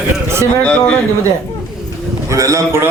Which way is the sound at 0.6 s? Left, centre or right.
Centre.